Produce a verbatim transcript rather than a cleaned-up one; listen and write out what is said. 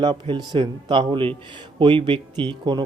ফেলছেন, তাহলে ওই ব্যক্তি কোনো।